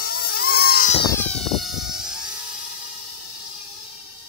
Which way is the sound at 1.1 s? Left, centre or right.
Centre.